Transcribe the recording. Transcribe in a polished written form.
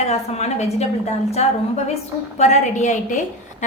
அட்டகாசமான வெஜிடபிள் தால்ச்சா ரொம்பவே சூப்பராக ரெடி ஆகிட்டு.